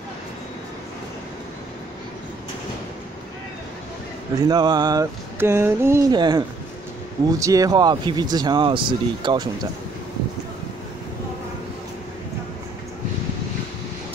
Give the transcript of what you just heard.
有听到吗？跟你无接话 PP 自强号驶离高雄站。